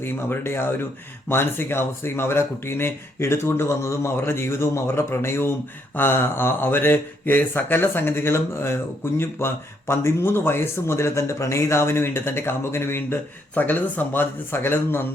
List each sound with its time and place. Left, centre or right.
0.0 s speech: left